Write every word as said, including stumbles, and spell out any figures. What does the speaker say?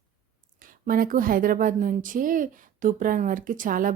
మనకు హైదరాబాద్ నుంచి తూప్రాన్ వరకు చాలా.